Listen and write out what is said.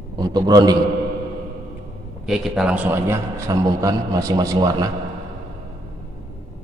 Untuk grounding. Oke, kita langsung aja sambungkan masing-masing warna.